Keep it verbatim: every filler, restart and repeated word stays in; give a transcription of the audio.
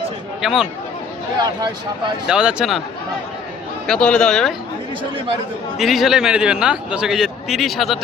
কেমন? আঠাশ সাতাশ। দেওয়া যাচ্ছে না? কত হলে দেওয়া যাবে? তিরিশ হলে মারি দেবো। তিরিশ হলে মেরে দিবেন না? দর্শক, এই যে তিরিশ হাজার।